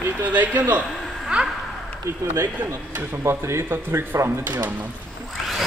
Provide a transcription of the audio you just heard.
Gick det med väggen då? Gick det med väggen då? Det är som batteriet har tryckt fram lite grann. Men.